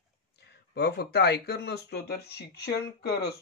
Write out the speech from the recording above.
बघा, फक्त आयकर नसतो तर शिक्षण कर असतो.